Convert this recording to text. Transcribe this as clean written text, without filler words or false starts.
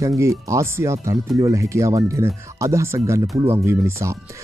ආසියා තණතීලිවල හැකියාවන් ගැන අදහසක් ගන්න පුළුවන් වීම නිසා.